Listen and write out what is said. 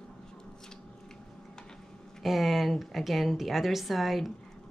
And again, the other side.